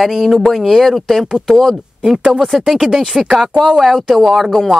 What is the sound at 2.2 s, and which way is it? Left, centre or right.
Speech, centre.